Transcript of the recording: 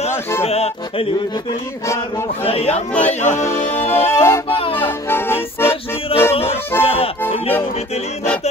Наташка, любит ли хорошая моя? Опа! Ты скажи, Ромашка, любит ли Наташка?